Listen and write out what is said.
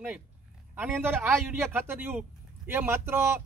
નહીં. આની અંદર આ યુરિયા ખાતર રહ્યું એ માત્ર.